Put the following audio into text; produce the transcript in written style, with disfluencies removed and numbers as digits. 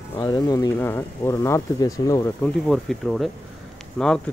அதுலேருந்து வந்தீங்கன்னா ஒரு நார்த்து ஃபேஸிங்கில் ஒரு 24 feet road north.